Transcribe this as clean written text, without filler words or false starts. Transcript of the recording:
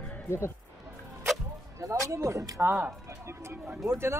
ये तो चलाओगे बोट? हाँ। बोट चलाओ।